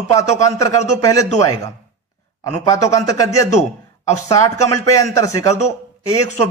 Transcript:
अनुपातों का अंतर कर दो, पहले 2 आएगा, अनुपातों का अंतर कर दिया 2। अब 60 का मल्टीप्लाई अंतर से कर दो, 120।